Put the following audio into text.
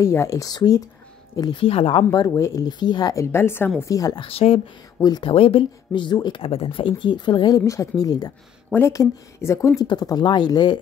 ال sweet اللي فيها العنبر واللي فيها البلسم وفيها الاخشاب والتوابل مش ذوقك ابدا، فانت في الغالب مش هتميلي لده. ولكن إذا كنت بتتطلعي.